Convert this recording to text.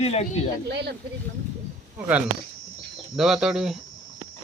શું કાન દવા તોડવી?